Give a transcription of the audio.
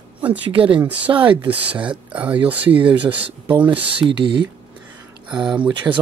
Once you get inside the set, you'll see there's a bonus CD, which has